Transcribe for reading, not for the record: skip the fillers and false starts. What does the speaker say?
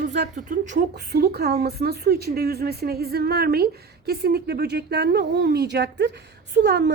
Uzak tutun. Çok sulu kalmasına, su içinde yüzmesine izin vermeyin. Kesinlikle böceklenme olmayacaktır. Sulanma.